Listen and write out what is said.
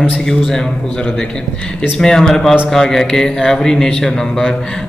MCQs हैं, उनको ज़रा देखें। इसमें हमारे पास कहा गया कि every natural number.